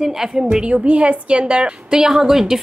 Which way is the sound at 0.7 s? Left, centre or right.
Right.